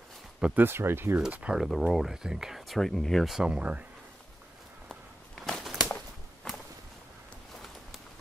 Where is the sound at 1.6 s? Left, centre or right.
Centre.